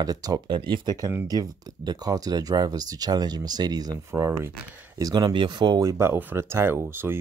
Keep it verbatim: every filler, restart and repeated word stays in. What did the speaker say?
At the top, and if they can give the car to the drivers to challenge Mercedes and Ferrari, it's gonna be a four-way battle for the title. So you